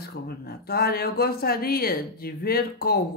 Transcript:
Combinatória, eu gostaria de ver com